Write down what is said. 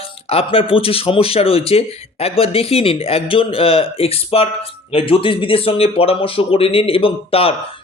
আপনার প্রচুর সমস্যা রয়েছে, একবার দেখিয়ে নিন, একজন এক্সপার্ট জ্যোতিষবিদের সঙ্গে পরামর্শ করে নিন এবং তার